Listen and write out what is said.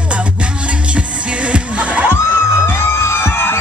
I wanna kiss you.